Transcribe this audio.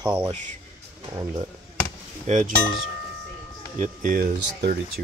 Polish on the edges. It is 32